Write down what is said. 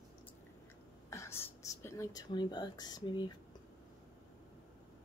I spent like 20 bucks, maybe.